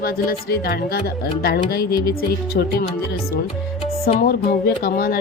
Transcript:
बाजूला श्री दांडगाई देवीचे एक छोटे मंदिर असून समोर भव्य कमान.